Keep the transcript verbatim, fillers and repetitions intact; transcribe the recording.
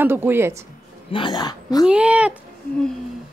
Надо гулять. Надо. Нет.